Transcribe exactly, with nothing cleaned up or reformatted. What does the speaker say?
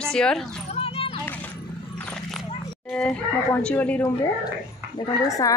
Sure. ମୁଁ ପହଞ୍ଚିଗଲି ରୁମ୍ରେ। ଦେଖନ୍ତୁ।